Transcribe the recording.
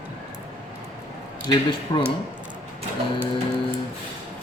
J5 Pro'nun.